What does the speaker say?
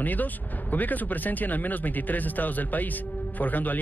Unidos ubica su presencia en al menos 23 estados del país, forjando alianzas.